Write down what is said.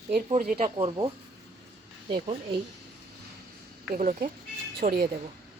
এরপর যেটা করব, দেখুন এগুলোকে ছড়িয়ে দেব।